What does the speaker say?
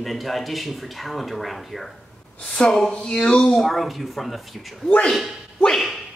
Than to audition for talent around here. So you borrowed you from the future. Wait, wait!